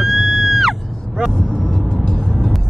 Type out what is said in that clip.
Bro.